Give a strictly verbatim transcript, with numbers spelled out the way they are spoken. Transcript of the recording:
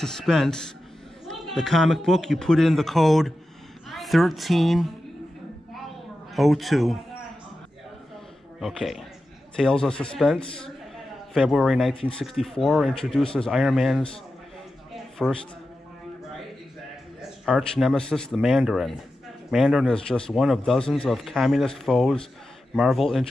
Suspense, the comic book, you put in the code thirteen oh two. Okay, Tales of Suspense, February nineteen sixty-four, introduces Iron Man's first arch nemesis, the Mandarin. Mandarin is just one of dozens of communist foes Marvel introduced.